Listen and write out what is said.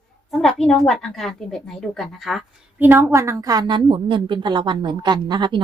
สำหรับพี่น้องวันอังคารเป็นแบบไหนดูกันนะคะ พี่น้องวันอังคารนั้นหมุนเงินเป็นพลวันเหมือนกันนะคะพี่